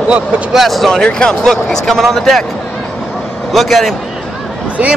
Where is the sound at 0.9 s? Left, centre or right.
Centre.